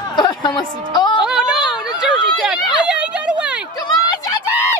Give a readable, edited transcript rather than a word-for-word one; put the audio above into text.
Unless you, oh, Oh no, the jersey tag. Oh yeah, he got away. Come on, Jersey!